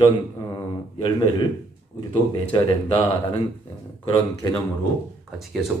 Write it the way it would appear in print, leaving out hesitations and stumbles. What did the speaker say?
이런 열매를 우리도 맺어야 된다라는 그런 개념으로 같이 계속.